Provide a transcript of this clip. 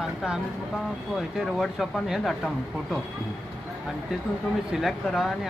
सांगता आमी तुमकां हेचेर वॉट्सॅपान हें धाडटा म्हूण फोटो आनी तेतून तुमी सिलेक्ट करा आनी.